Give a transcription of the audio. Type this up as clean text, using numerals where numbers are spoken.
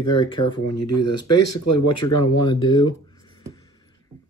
Be very careful when you do this. Basically, what you're going to want to do